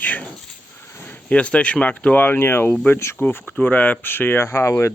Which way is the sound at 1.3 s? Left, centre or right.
Centre.